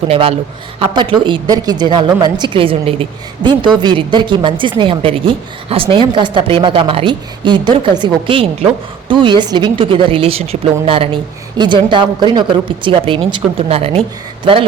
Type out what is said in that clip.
వాళ్ళు. అప్పట్లో ఈ ఇద్దరికి జనాల్లో మంచి క్రేజ్ ఉండేది. దీంతో వీరిద్దరికి మంచి స్నేహం పెరిగి ఆ స్నేహం కాస్త ప్రేమగా మారి ఈ ఇద్దరు కలిసి ఒకే ఇంట్లో 2 years living together రిలేషన్షిప్లో ఉన్నారని, ఈ జంట ఒకరినొకరు పిచ్చిగా ప్రేమించుకుంటున్నారని, త్వరలో.